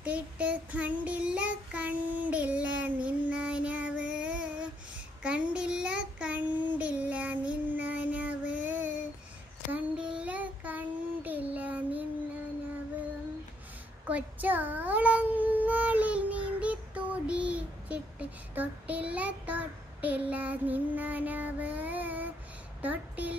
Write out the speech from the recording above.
തിട്ട് കണ്ടില്ല കണ്ടില്ല നിന്നനവ്, കണ്ടില്ല കണ്ടില്ല നിന്നനവ്, കണ്ടില്ല കണ്ടില്ല നിന്നനവ്. കൊച്ചോളങ്ങളിൽ നീന്തി തുടിച്ചിട്ട് തൊട്ടില്ല തൊട്ടില്ല നിന്നനവ്, തൊട്ടില്ല.